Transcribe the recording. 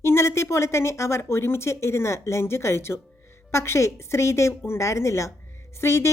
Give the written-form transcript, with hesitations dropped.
ഇന്നലത്തെ പോലെ തന്നെ അവർ ഒരുമിച്ച് ഇരുന്ന് ലഞ്ച് കഴിച്ചു. പക്ഷേ ശ്രീദേവ് ഉണ്ടായിരുന്നില്ല. ശ്രീദേവ്.